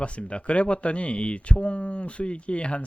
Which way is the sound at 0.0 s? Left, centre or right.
Left.